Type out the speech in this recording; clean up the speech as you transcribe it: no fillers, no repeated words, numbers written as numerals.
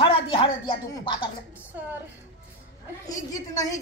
हरा दिया, हरा दिया तू पातर ले। सर ई गीत नहीं।